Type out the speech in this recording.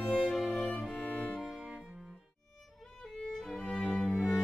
(no speech)